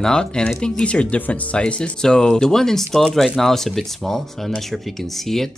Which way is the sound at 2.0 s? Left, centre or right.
Centre.